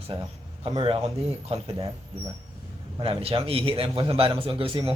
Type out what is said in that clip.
Sa camera, kundi confident, di ba? Manami na siya. Ihi lang po sa bana mas magawsi mo.